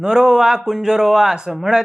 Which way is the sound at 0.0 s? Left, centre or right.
Centre.